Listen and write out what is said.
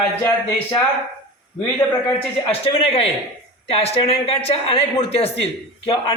राज्यात, देशात विविध प्रकारचे जे अष्टविनायक आहेत, त्या अष्टविनायकांच्या अनेक मूर्ती असतील किंवा.